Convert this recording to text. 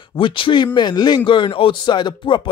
With three men lingering outside the property.